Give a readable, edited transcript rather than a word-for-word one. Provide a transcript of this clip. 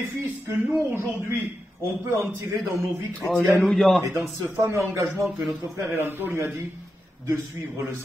Bénéfices que nous, aujourd'hui, on peut en tirer dans nos vies chrétiennes Alléluia. Et dans ce fameux engagement que notre frère El Antonio a dit, de suivre le